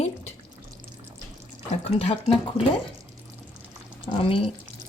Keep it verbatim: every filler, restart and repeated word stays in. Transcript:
এখন ঢাকনা খুলে আমি।